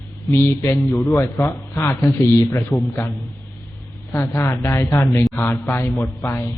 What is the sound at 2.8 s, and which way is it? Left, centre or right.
Speech, left.